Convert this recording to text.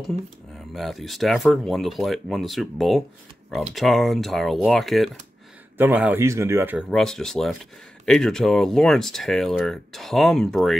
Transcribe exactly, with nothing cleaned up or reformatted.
Uh, Matthew Stafford won the play, won the Super Bowl. Rob Chon, Tyler Lockett. Don't know how he's gonna do after Russ just left. Adrian Taylor, Lawrence Taylor, Tom Brady.